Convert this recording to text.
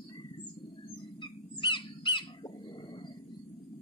(no speech)